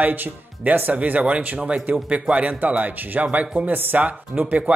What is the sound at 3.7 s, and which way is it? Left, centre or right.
Speech, right.